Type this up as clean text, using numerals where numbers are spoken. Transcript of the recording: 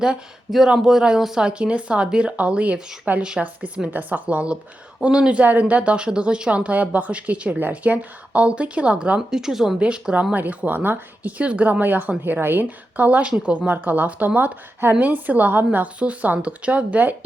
Goranboy rayon sakini Sabir Aliyev şübhəli şəxs qismində saxlanılıb. Onun üzərində daşıdığı çantaya baxış keçirilərkən 6 kiloqram 315 qram marixuana, 200 qrama yaxın heroin, Kalaşnikov markalı avtomat, həmin silaha məxsus sandıqça və